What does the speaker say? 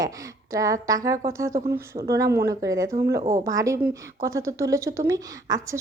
টাকার কথা তখন ডোনা মনে করে দেয়। তখন বলে, ও ভারী কথা তো তুলেছো তুমি, আচ্ছা।